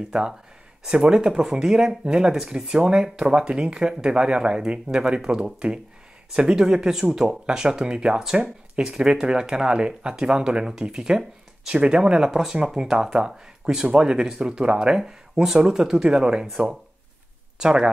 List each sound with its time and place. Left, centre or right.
0.8 s speech: right
17.6 s speech: centre